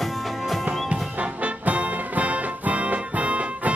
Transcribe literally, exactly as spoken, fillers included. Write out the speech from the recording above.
(no speech)